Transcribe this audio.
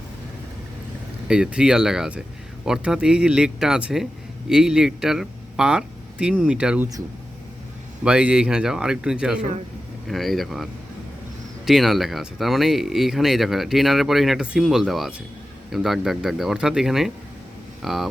এই যে 3R লেখা আছে, অর্থাৎ এই যে লেকটা আছে, এই লেকটার পার 3 মিটার উঁচু। বা এই যে এইখানে যাও, আরেকটু নিচে আসো, হ্যাঁ, এই দেখো আর 10R লেখা আছে। তার মানে এইখানে এই দেখো 10R-এর পরে এখানে একটা সিম্বল দেওয়া আছে, দাগ দাগ দাগ দাগ, অর্থাৎ এখানে।